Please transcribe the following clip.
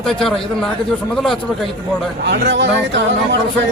ಅತ್ಯಾಚಾರ. ಇದು 4 ದಿವಸ ಮೊದಲು ಹಚ್ಚಬೇಕಾಗಿತ್ತು ಬೋರ್ಡ್. ನಾವು ಕಳ್ಸೋ.